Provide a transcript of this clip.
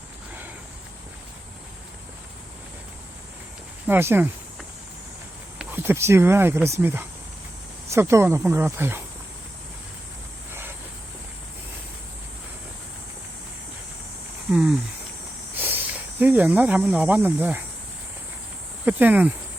날씨는 후텁지근하게 그렇습니다. 습도가 높은 것 같아요. 여기 옛날에 한번 와봤는데 그때는.